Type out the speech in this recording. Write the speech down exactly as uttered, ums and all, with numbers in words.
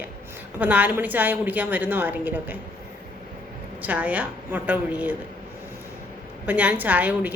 അപ്പോൾ നാല് മണി ചായ കുടിക്കാൻ വരുന്നോ ആരെങ്കിലുമൊക്കെ? ചായ, മുട്ട പുഴുങ്ങിയത്. അപ്പം ഞാൻ ചായ കുടിക്കാൻ.